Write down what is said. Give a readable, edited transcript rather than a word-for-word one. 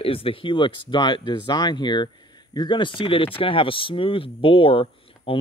Is the Helix design here. You're going to see that it's going to have a smooth bore on.